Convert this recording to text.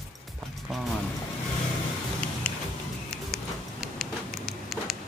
พักก่อน